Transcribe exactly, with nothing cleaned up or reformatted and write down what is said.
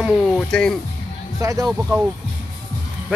وتيم صعدوا وبقوا.